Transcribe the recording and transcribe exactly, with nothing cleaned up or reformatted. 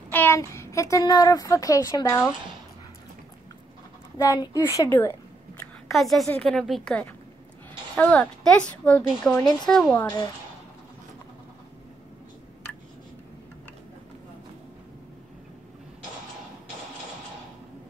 And hit the notification bell, then you should do it, because this is gonna be good. So look, this will be going into the water.